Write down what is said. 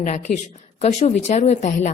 રાખીશ. કશું વિચારવું એ પહેલાં.